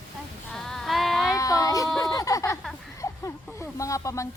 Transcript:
Hi po! Mga pamangkin.